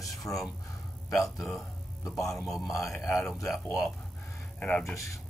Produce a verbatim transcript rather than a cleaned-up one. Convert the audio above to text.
From about the, the bottom of my Adam's apple up, and I've just